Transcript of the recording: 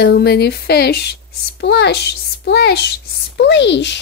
So many fish. Splash, splash, splish.